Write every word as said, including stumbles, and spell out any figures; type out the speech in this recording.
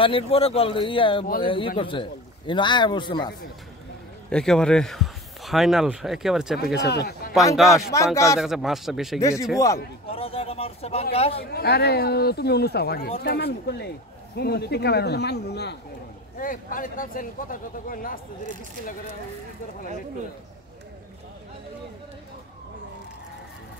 পানির পরে কল ইয়া ই করছে, ইনো আয়া বসছে মাছ। একেবারে ফাইনাল, একেবারে চেপে গেছে। পাঙ্গাস পাঙ্গাস দেখা যাচ্ছে মাছটা ভেসে গিয়েছে। আরে তুমি অনুসাও আগে।